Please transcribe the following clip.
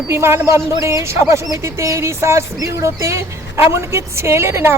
বিমানবন্দরে, সভা সমিতিতে, রিসার্চ ব্যুরোতে, এমনকি ছেলের নাম।